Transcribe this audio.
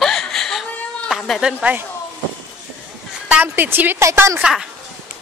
ตามไตเติ้ลไป ตามติดชีวิตไตเติ้ลค่ะ